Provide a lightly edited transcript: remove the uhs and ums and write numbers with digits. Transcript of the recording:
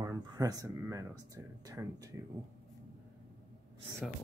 More impressive matters to attend to. So.